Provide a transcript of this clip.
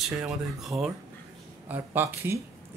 আমাদের ঘর আর পাখি।